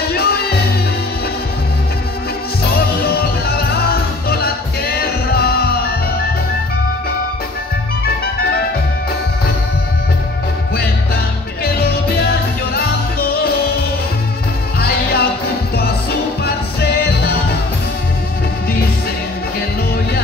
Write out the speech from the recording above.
Solo labrando la tierra. Cuentan que lo vean llorando allá junto a su parcela. Dicen que lo